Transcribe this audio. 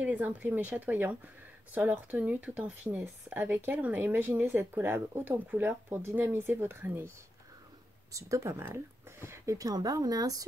Les imprimés chatoyants sur leur tenue tout en finesse. Avec elle, on a imaginé cette collab haute en couleurs pour dynamiser votre année. C'est plutôt pas mal. Et puis en bas, on a un